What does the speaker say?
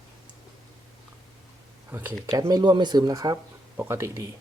โอเค แก๊สไม่รั่วไม่ซึมนะครับ ปกติดี